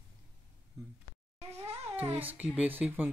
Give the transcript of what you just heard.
तो इसकी बेसिक।